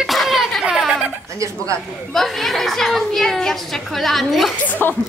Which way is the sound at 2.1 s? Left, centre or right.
Centre.